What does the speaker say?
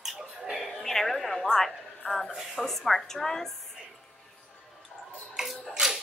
Man, I really got a lot. A postmark dress.